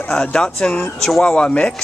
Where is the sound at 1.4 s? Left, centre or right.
Left.